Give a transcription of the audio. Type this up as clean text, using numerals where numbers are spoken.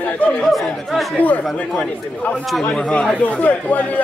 I'm saying that he should give a look out and train more hard.